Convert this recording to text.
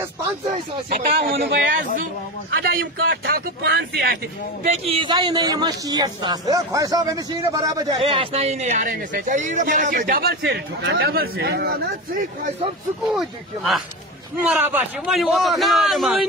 50,000۔ ہتا ووٚنمَے حظ زُو۔ ادا یِم کَٹھ تھاوکھٕ پانسٕے اَتھِ۔ بیٚکہِ عیٖذ آیہِ نہٕ یِمن 60,000۔ ہے، خواجہ صٲب، أمِس یی نہٕ برابر۔ ہے، اَسہِ نا یی نہٕ یارٕ أمِس سۭتۍ۔ ژےٚ یی نہٕ یہِ چھُ ڈبل سیرِ ٹھُکان، ڈبل سیرِ۔ وَنان ژٕے خواجہ صٲب، ژٕ کوٗت دِکھ یِمن؟ مرحبا چھُ، وۄنۍ ووتُکھ نا لٲنۍ۔